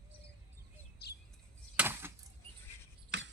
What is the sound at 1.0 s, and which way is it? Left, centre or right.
Chirp, left.